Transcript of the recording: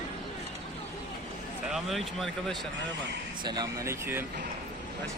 Selamünaleyküm arkadaşlar, merhaba. Selamünaleyküm. Kaç